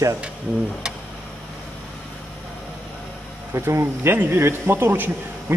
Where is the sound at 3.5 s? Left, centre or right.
Right.